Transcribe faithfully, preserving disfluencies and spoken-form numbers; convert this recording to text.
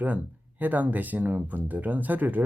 해당되시는 분들은 서류를.